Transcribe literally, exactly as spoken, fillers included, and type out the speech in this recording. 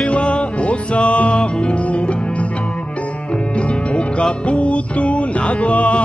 O Savu, o kaputu na glavu.